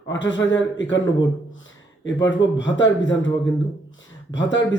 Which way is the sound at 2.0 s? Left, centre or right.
Left.